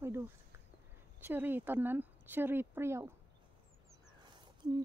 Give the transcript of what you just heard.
ไปดู เชอรี่ต้นนั้น เชอรี่เปรี้ยว